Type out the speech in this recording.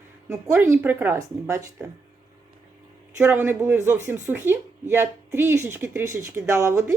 Ну, корені прекрасні, бачите. Вчора вони були зовсім сухі. Я трішечки-трішечки дала води.